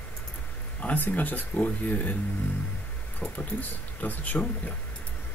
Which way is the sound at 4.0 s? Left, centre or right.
Left.